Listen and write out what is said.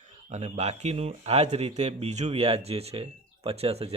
અને બાકીનું આ જ રીતે બીજું વ્યાજ જે છે 50,000.